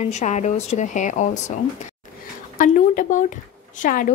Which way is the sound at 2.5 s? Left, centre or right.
Left.